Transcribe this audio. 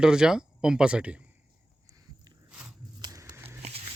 लिटरच्या पंपासाठी.